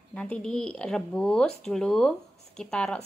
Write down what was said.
Nanti direbus dulu sekitar